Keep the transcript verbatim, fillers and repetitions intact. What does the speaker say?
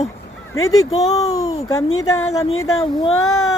Ready go! 갑니다, 갑니다. 우와!